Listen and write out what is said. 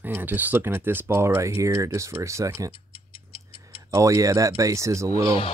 Man, just looking at this ball right here just for a second. Oh yeah, that base is a little